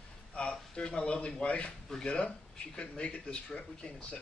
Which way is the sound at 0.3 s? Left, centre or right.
Left.